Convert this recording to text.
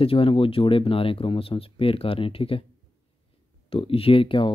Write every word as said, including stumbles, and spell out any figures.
जो है ना वो जोड़े बना रहे हैं, क्रोमोसोम्स पेयर कर रहे हैं, ठीक है। तो ये क्या हो।